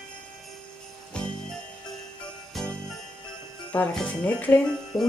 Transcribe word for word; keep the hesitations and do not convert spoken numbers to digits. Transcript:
Para que se mezclen.